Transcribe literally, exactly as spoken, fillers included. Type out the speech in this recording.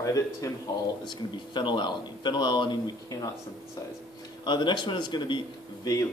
Private Tim Hall is going to be phenylalanine. Phenylalanine we cannot synthesize. Uh, the next one is going to be valine.